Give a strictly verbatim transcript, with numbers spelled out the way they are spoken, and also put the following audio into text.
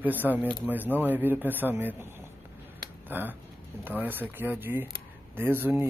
Pensamento, mas não é vira pensamento, tá? Então essa aqui é de desunião.